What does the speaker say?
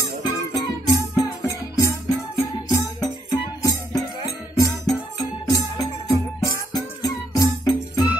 (no speech)